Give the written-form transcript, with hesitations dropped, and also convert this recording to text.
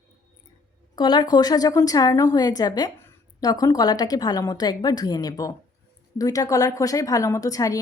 কলার খোসা যখন ছাড়ানো হয়ে যাবে তখন কলাটাকে ভালো মতো একবার ধুয়ে নেব। দুইটা কলার খোসাই ভালো মতো ছাড়িয়ে।